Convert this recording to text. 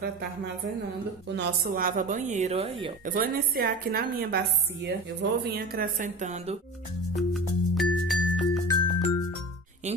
Para estar armazenando o nosso lava-banheiro aí, ó. Eu vou iniciar aqui na minha bacia, eu vou vir acrescentando. Em